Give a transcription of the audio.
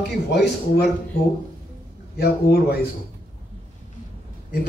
आपकी voice over हो या ओवर वॉइस हो, इन।